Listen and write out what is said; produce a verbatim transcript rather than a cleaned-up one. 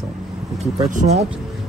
Aqui parte alto.